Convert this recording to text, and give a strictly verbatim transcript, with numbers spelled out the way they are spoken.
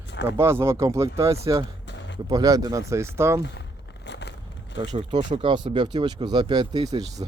Та базова комплектація. Ви погляньте на цей стан. Так що, хто шукав собі автівочку за п'ять тисяч.